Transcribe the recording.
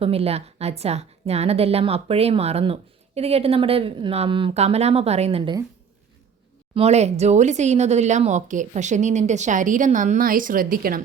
കുഴപ്പമില്ല അച്ഛാ, ഞാനതെല്ലാം അപ്പോഴേ മറന്നു. ഇത് കേട്ട് നമ്മുടെ കമലാമ്മ പറയുന്നുണ്ട്, മോളെ ജോലി ചെയ്യുന്നതെല്ലാം ഓക്കെ, പക്ഷെ നീ നിന്റെ ശരീരം നന്നായി ശ്രദ്ധിക്കണം.